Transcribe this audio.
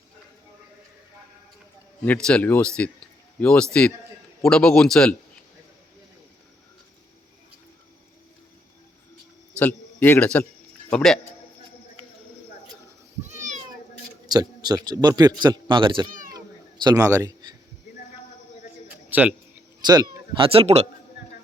नीट चल, व्यवस्थित व्यवस्थित, पुढं बघून चल. चल ये इकडे, चल बबड्या, चल चल चल, बरं फिर, चल माघारी, चल चल माघारी, चल चल, हा चल पुढं.